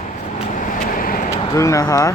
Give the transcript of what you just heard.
Rungnaha.